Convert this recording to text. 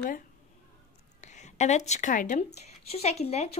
Evet, çıkardım. Şu şekilde.